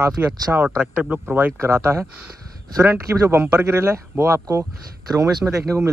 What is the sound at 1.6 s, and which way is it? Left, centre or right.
Speech, right.